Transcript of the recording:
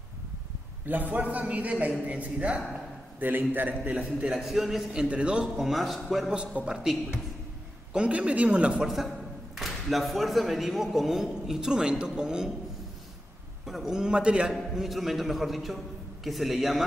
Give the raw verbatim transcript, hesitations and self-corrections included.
La fuerza mide la intensidad de, la inter- de las interacciones entre dos o más cuerpos o partículas. ¿Con qué medimos la fuerza? La fuerza medimos con un instrumento, con un, bueno, un material, un instrumento mejor dicho, que se le llama